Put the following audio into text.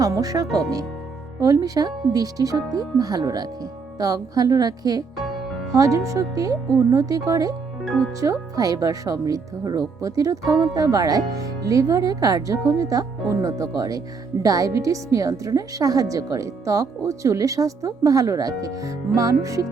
সমস্যা কমে। কলমি শাক দৃষ্টিশক্তি ভালো রাখে, ত্বক ভালো রাখে, হজম শক্তি উন্নতি করে, উচ্চ ফাইবার সমৃদ্ধ, রোগ প্রতিরোধ ক্ষমতা বাড়ায়, লিভারের কার্যক্ষমতা উন্নত করে, ডায়াবেটিস নিয়ন্ত্রণে সাহায্য করে, ত্বক ও চুলের স্বাস্থ্য ভালো রাখে, মানসিক।